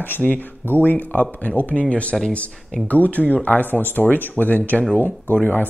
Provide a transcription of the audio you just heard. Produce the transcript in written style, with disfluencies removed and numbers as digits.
Actually going up and opening your settings and go to your iPhone storage within general, go to your